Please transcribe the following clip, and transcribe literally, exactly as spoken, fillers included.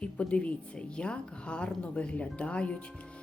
І подивіться, як гарно виглядають.